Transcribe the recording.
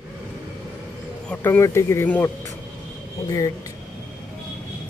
Automatic remote gate.